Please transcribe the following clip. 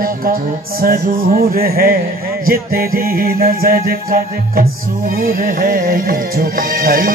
का सरूर है, ये तेरी नजर का कसूर है, ये जो।